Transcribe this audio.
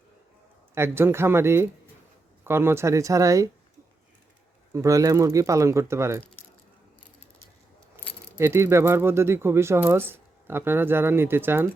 একজন খামারি কর্মচারী ছাড়াই ব্রয়লার মুরগি পালন করতে পারে। এটির ব্যবহার পদ্ধতি খুবই সহজ। আপনারা যারা নিতে চান।